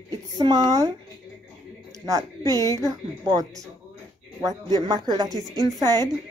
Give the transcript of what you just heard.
It's small, not big, but what the mackerel that is inside.